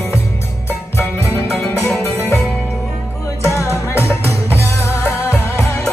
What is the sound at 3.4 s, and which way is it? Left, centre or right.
Music, left.